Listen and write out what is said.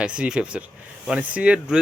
হ্যাঁ, সি ফেপসের মানে সি এর।